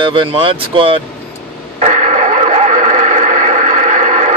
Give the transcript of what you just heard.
Mod Squad.